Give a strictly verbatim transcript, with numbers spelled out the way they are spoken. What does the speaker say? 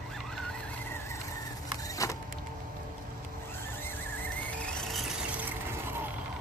(no speech)